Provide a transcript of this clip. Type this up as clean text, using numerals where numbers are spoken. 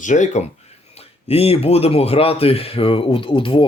Джейком. І будемо грати удвох.